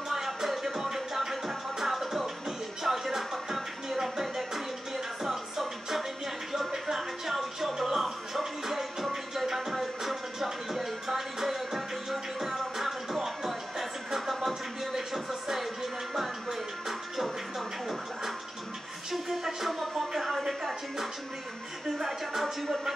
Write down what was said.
មកអាពេលគេមកដណ្ដើមហើយតាមមកតាមបន្ទោគ្នាចោលចរិតបខំគ្នារកពេលដែលគ្រាមានអាសន្នសុំចិត្តឲ្យអ្នកយល់ពេលខ្លះអាចោលចូលបន្លំឈប់និយាយឈប់និយាយបានហើយខ្ញុំមិនចង់និយាយបាននិយាយឲ្យកាន់តែយូរមានអារម្មណ៍ថាមិនគប្បីតែសង្ឃឹមថាបទចម្រៀងដែលខ្ញុំសរសេរវានឹងបានវែងចូលទៅក្នុងខួរខ្លះខ្ញុំគិតថាខ្ញុំមកផុតទៅហើយในការជាអ្នកចម្រៀងរឿងរ៉ាវចាក់ដល់ជីវិត។